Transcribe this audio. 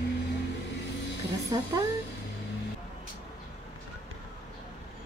Красота!